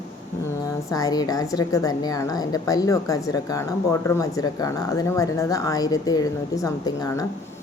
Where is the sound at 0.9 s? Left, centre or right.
Centre.